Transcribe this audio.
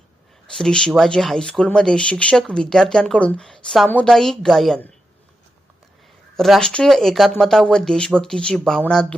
श्री शिवाजी हायस्कूलमध्ये शिक्षक विद्यार्थ्यांकडून सामुदायिक गायन. राष्ट्रीय एकात्मता व देशभक्तीची भावना.